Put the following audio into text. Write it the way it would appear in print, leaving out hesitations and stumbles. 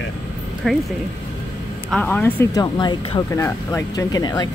Crazy. I honestly don't like coconut, like drinking it like